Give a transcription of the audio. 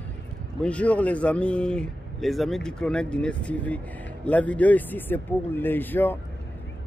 Bonjour les amis du Chronique du Net TV. La vidéo ici, c'est pour les gens.